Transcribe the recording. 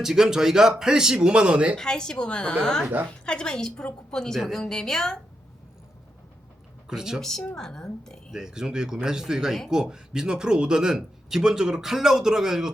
지금 저희가 85만 원에 85만 원. 판매를 합니다. 하지만 20% 쿠폰이 네네. 적용되면 그렇죠. 60만 원대. 네, 그 정도에 구매하실 수가 있고 미즈노 프로 오더는 기본적으로 칼라 오더라 가지고.